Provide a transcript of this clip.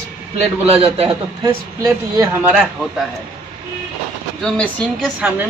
Plate बोला जाता है। तो फेस प्लेट ये हमारा होता है जो मशीन के सामने।